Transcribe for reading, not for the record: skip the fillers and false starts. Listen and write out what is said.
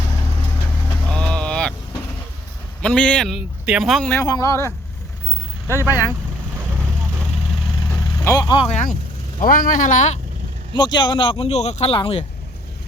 ออด มันมีอันเตรียมห้องแนวห้องรอเด้อ เจ้าจะไปหยัง เอาออกหยัง เอาวางไว้หั่นละ บ่เกี่ยวกันดอก มันอยู่กับคันหลังพี่